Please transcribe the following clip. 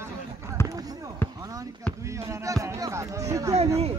सिद्धियो नि।